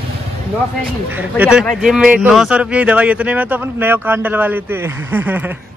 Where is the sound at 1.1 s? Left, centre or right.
Centre.